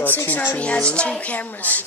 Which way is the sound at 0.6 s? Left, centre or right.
Left.